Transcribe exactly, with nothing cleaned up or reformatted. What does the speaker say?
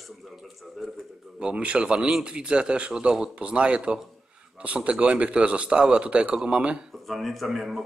Bo Michel Van Lint widzę też, rodowód poznaję to. To są te gołębie, które zostały, a tutaj kogo mamy? Od Van Linta miałem.